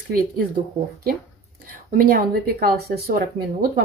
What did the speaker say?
Бисквит из духовки. У меня он выпекался 40 минут.